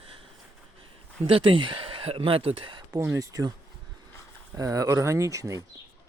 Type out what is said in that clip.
Даний метод повністю органічний.